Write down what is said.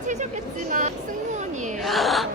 채셨겠지만 승무원이에요.